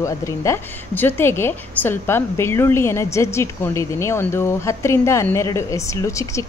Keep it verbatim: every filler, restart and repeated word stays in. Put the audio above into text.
ಅದರಿಂದ ಜೊತೆಗೆ ಸ್ವಲ್ಪ ಬೆಳ್ಳುಳ್ಳಿಯನ್ನು ಜಜ್ಜಿಟ್ಕೊಂಡಿದ್ದೀನಿ. ಒಂದು ಹತ್ತರಿಂದ ಹನ್ನೆರಡು ಎಸಳು ಚಿಕ್ಕ ಚಿಕ್ಕ.